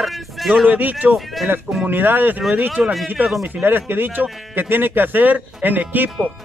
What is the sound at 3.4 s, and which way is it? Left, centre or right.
Speech, right.